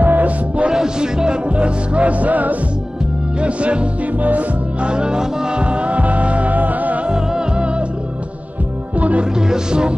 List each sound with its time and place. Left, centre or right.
0.0 s music: right
0.7 s music: right
1.5 s music: right
3.3 s music: right
4.0 s music: right
4.8 s music: right
5.6 s music: right
7.1 s music: right
8.9 s music: right
9.2 s music: right